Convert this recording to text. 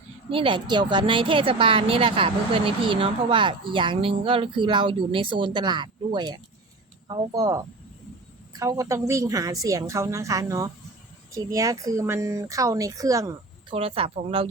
นี่แหละเกี่ยวกับในเทศบาลนี่แหละค่ะเพื่อนๆพี่ๆเนาะเพราะว่าอีกอย่างหนึ่งก็คือเราอยู่ในโซนตลาดด้วยอ่ะ เขาก็ต้องวิ่งหาเสียงเขานะคะเนาะ ทีเนี้ยคือมันเข้าในเครื่องโทรศัพท์ของเรา